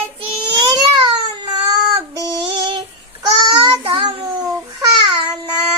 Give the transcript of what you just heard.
ছিল নবীর কদম খানা।